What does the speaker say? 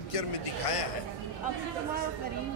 Picture में दिखाया है। अक्षय कुमार और फरीन।